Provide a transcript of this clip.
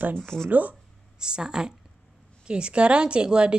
Saat. Okey, sekarang cikgu ada